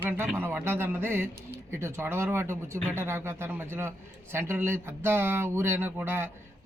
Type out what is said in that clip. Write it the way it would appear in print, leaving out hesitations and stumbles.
ఎందుకంటే మన వడ్డాది అన్నది ఇటు చోడవరం అటు బుచ్చయ్యపేట రావికమతం మధ్యలో సెంటర్లో పెద్ద ఊరైనా కూడా.